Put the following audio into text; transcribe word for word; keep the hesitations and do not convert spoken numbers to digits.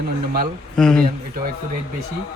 অন্য মাল, কোরিয়ান, এটাও একটু রেট বেশি।